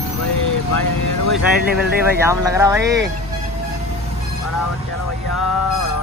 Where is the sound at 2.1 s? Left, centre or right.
Centre.